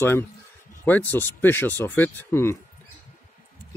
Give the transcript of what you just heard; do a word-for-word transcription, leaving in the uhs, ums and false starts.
So I'm quite suspicious of it. Hmm.